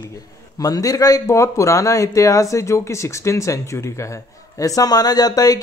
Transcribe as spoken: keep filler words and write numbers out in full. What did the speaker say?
मंदिर का एक बहुत पुराना इतिहास है जो कि सिक्सटीन सेंचुरी का है। ऐसा माना जाता है।